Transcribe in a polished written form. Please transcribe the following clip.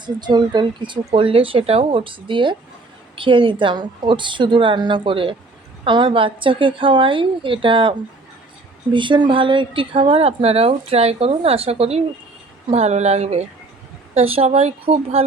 ঝোল টোল কিছু করলে সেটাও ওটস দিয়ে খেয়ে নিতাম, ওটস শুধু রান্না করে। আমার বাচ্চাকে খাওয়াই, এটা ভীষণ ভালো একটি খাবার, আপনারাও ট্রাই করুন, আশা করি ভালো লাগবে। তা সবাই খুব ভালো।